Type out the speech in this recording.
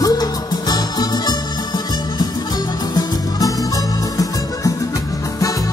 (no speech)